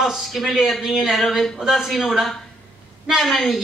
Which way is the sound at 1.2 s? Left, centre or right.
Centre.